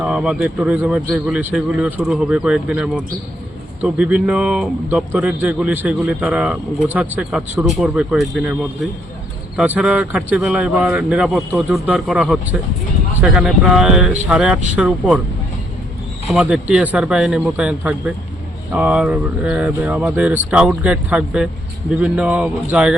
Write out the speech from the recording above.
আমাদের ট্যুরিজমের যেগুলি সেগুলিও শুরু হবে কয়েকদিনের মধ্যে। তো বিভিন্ন দপ্তরের যেগুলি সেগুলি তারা গোছাচ্ছে, কাজ শুরু করবে কয়েকদিনের মধ্যেই। তাছাড়া খার্চি মেলা এবার নিরাপত্তা জোরদার করা হচ্ছে। সেখানে প্রায় 850-র উপর আমাদের টিএসআর বাহিনী মোতায়েন থাকবে, আর আমাদের স্কাউট গাইড থাকবে বিভিন্ন জায়গায়।